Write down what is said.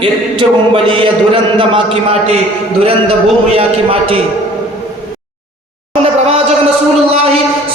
ഏറ്റവും വലിയ ദുരന്തമാക്കി മാറ്റി, ദുരന്ത ഭൂമിയാക്കി മാറ്റി. പ്രവാചകൻ റസൂലുള്ളാഹി.